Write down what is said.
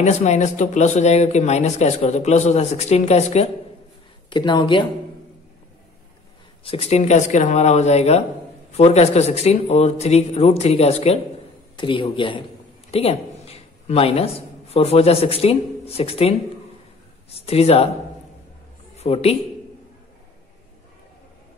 Minus minus तो plus हो जाएगा कि माइनस का स्क्वायर तो प्लस होता है, 16 का स्क्वायर कितना हो गया, 16 का स्क्वायर हमारा हो जाएगा 4 का स्क्वायर 16 और 3 √3 का स्क्वायर 3 हो गया है, ठीक है। माइनस 4 4 जा 16, 16 3 जा 40।